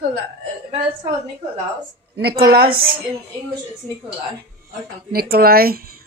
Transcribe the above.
Well, it's called Nikolaus. Nikolaus. But I think in English it's Nikolai or something. Nikolai.